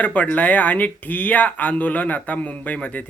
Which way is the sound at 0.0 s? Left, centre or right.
Left.